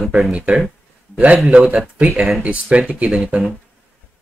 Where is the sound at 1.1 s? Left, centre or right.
Right.